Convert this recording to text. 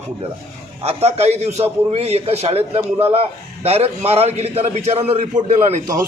दिला. आता काही दिवसापूर्वी एका शाळेतल्या मुलाला डायरेक्ट मारहाण केली, त्यांना बिचारानं रिपोर्ट दिला नाही. तो.